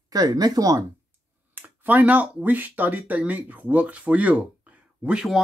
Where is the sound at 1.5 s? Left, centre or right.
Right.